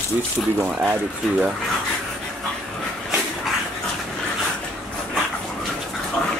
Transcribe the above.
These two be going at it too, yeah.